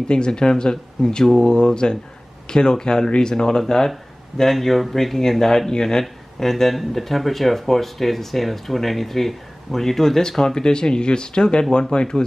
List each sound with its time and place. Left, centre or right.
0.1 s speech: centre
6.5 s speech: centre; by 12.2 s left